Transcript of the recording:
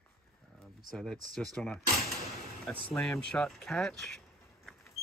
So that's just on a slam shut catch.